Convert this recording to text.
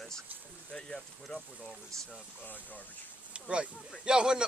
That you have to put up with all this garbage. Right. Yeah, when